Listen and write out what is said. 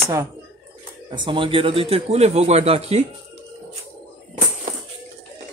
Essa mangueira do intercooler, vou guardar aqui.